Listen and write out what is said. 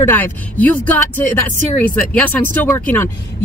Dive. You've got to, that series that, yes, I'm still working on.